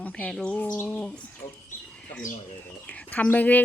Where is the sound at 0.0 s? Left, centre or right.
Centre.